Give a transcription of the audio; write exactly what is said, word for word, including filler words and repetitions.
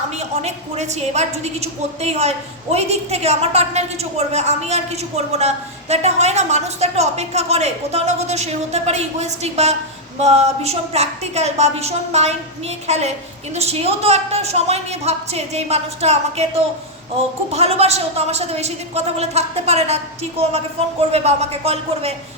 আমি অনেক করেছি, এবার যদি কিছু করতেই হয় ওই দিক থেকে আমার পার্টনার কিছু করবে, আমি আর কিছু করব না। তো একটা হয় না, মানুষ তো একটা অপেক্ষা করে কোথাও না কোথাও। সে হতে পারে ইগোয়েস্টিক বা ভীষণ প্র্যাকটিক্যাল বা ভীষণ মাইন্ড নিয়ে খেলে, কিন্তু সেও তো একটা সময় নিয়ে ভাবছে যে এই মানুষটা আমাকে তো খুব ভালোবাসে, ও তো আমার সাথে বেশি দিন কথা বলে থাকতে পারে না, ঠিক ও আমাকে ফোন করবে বা আমাকে কল করবে।